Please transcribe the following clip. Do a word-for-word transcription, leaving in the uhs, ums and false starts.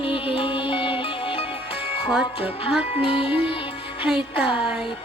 ดี ขอจบฮักนี้ให้ตาย.